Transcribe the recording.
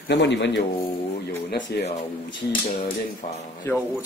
那么你们有那些武器的练法？有武。